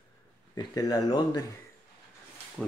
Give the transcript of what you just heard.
Esta es la Londres. Con